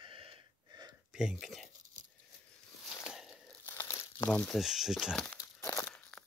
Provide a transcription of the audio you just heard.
Pięknie. Wam też życzę.